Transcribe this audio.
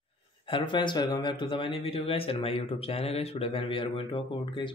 Hello friends, welcome back to the my new video guys and my YouTube channel guys. Today when we are going to talk about guys